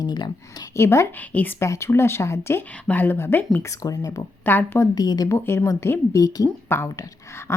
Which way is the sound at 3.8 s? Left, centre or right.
Left.